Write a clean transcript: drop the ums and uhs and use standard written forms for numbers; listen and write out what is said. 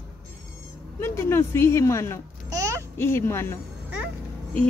ምንድን ነው እሱ? ይሄ ማን ነው? ይሄ ማን ነው? ይሄ?